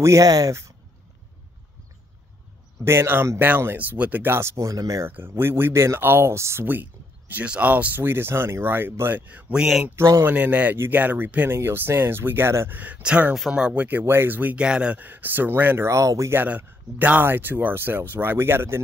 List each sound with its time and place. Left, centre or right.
0.0 s speech: right
2.8 s speech: right
5.0 s speech: right
12.7 s speech: centre
15.9 s speech: right
16.3 s speech: centre